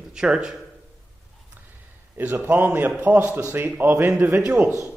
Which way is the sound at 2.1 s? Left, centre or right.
Right.